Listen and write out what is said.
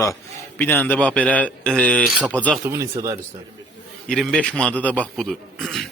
Bir dənə də bax belə çapacaqdır, bu neçə dayı? 25 manata da bax budur.